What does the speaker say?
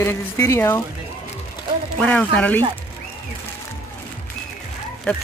In this video. What else, Natalie? That's